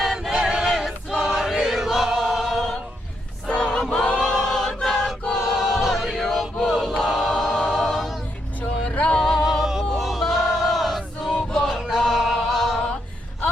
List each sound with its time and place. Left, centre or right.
0.0 s choir: centre
0.4 s a sound: centre
1.2 s crowd: centre
1.8 s choir: centre
3.4 s choir: centre
4.3 s choir: centre
9.1 s music: centre
9.4 s choir: centre
11.3 s music: centre